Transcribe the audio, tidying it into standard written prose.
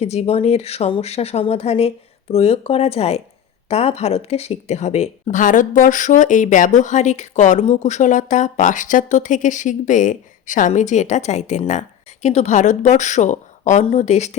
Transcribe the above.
জীবনের সমস্যা সমাধানে প্রয়োগ করা যায় তা ভারতকে শিখতে হবে। ভারতবর্ষ এই ব্যবহারিক কর্মকুশলতা পাশ্চাত্য থেকে শিখবে, স্বামীজি এটা চাইতেন না। কিন্তু ভারতবর্ষ অন্য দেশ।